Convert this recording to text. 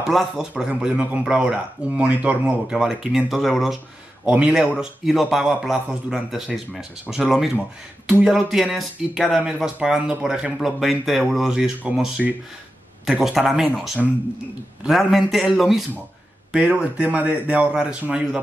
Plazos, por ejemplo, yo me compro ahora un monitor nuevo que vale 500 euros o 1000 euros y lo pago a plazos durante 6 meses. O sea, es lo mismo. Tú ya lo tienes y cada mes vas pagando, por ejemplo, 20 euros y es como si te costara menos. Realmente es lo mismo. Pero el tema de ahorrar es una ayuda.